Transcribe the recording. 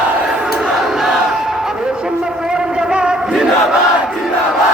আহলে সুন্নাত ওয়াল জামাত।